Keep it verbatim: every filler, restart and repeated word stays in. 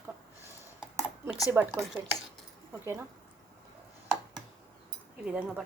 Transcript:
Mixie పట్టుకోండి friends, ఓకేనా? ఈ విధంగా.